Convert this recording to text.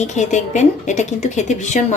খেয়ে দেখবেন, এটা কিন্তু খেতে ভীষণ।